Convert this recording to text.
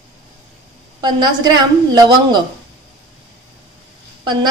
50 gram लवंग, 50.